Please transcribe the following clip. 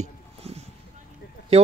He.